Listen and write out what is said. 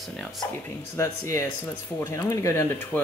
So now it's skipping. So that's, yeah, so that's 14. I'm going to go down to 12.